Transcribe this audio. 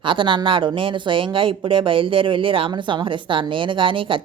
అతను అన్నాడు, నేను స్వయంగా ఇప్పుడే బయలుదేరి వెళ్ళి రాముని సంహరిస్తాను. నేను కానీ కత్తి